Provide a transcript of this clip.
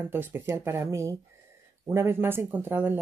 Tanto especial para mí, una vez más he encontrado en la